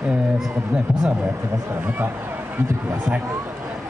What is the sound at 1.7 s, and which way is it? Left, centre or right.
Speech, right.